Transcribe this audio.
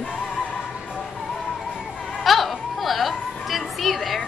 Oh, hello. Didn't see you there.